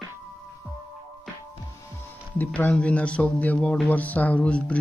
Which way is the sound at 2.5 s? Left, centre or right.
Centre.